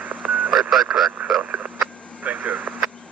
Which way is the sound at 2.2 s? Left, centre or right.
Right.